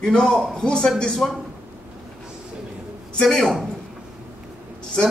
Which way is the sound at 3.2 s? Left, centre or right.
Centre.